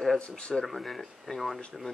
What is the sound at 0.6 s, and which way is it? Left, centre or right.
Speech, centre.